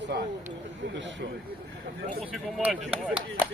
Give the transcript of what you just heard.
Оплески команді, давай.